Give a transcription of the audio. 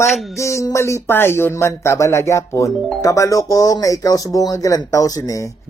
Maging malipayon man ta bala gyapon. Kabalo ko nga ikaw subong nga galantaw sini,